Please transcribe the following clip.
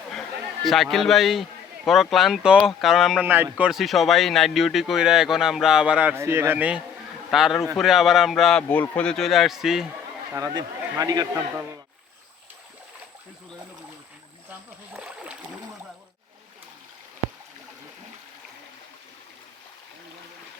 শাকিল ভাই বড় ক্লান্ত, কারণ আমরা নাইট করছি সবাই, নাইট ডিউটি কইরা এখন আমরা আবার আসছি এখানে। তার উপরে আবার আমরা বোলফোজে চলে আসছি। সারাদিন মাটি কাটতাম।